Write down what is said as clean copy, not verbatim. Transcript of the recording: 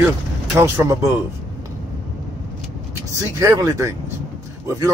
Gift comes from above. Seek heavenly things. Well, if you